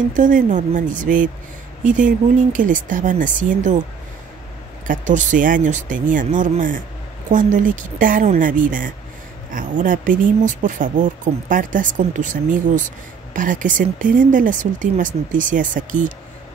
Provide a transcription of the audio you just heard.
De Norma Lizbeth y del bullying que le estaban haciendo. 14 años tenía Norma cuando le quitaron la vida. Ahora pedimos por favor compartas con tus amigos para que se enteren de las últimas noticias aquí.